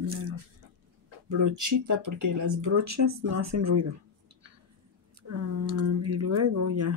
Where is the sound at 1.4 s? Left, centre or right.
Right.